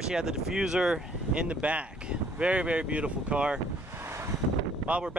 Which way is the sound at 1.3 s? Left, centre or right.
Right.